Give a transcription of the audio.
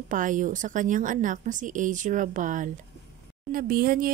Payo sa kanyang anak na si AJ Raval. Sinabihan niya.